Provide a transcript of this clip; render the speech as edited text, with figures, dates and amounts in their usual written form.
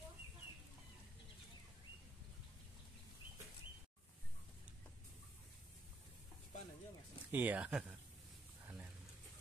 Panen ya, Mas? Iya. Panen.